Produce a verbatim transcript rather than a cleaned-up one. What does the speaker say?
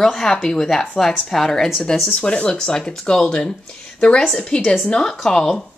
Real happy with that flax powder, and so this is what it looks like. It's golden. The recipe does not call